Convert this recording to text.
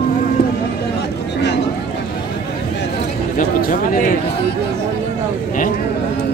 ایہدا پچھیا پہلے ریٹ؟ ہیں؟